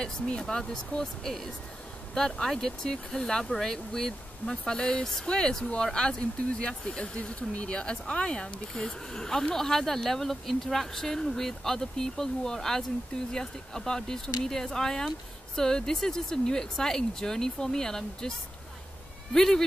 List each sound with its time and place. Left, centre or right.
0.0 s speech: centre
19.3 s speech: centre